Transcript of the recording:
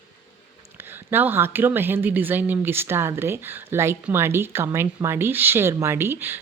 ನಾವು ಹಾಕಿರೋ ಮೆಹಂದಿ ಡಿಸೈನ್ ನಿಮ್ಗೆ ಇಷ್ಟ ಆದರೆ ಲೈಕ್ ಮಾಡಿ, ಕಮೆಂಟ್ ಮಾಡಿ, ಶೇರ್ ಮಾಡಿ.